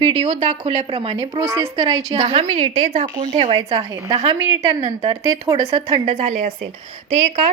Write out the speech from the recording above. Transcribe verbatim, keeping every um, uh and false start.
Video दाखवल्याप्रमाणे process करायची. दहा मिनिटे झाकून ठेवायचं आहे. दहा मिनिटांनंतर ते थोडंसं थंड झाले असेल, ते एका.